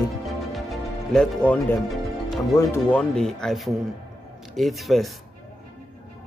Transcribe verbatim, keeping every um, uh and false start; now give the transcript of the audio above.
Let's on them. I'm going to on the iPhone eight first.